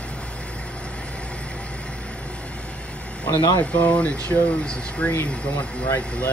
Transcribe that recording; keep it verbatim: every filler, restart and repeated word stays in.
On an iPhone, it shows the screen going from right to left.